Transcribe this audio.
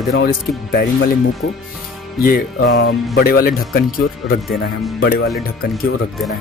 देना और इसके बैरिंग वाले मुंह को ये बड़े वाले ढक्कन की ओर रख देना है, बड़े वाले ढक्कन की ओर रख देना है।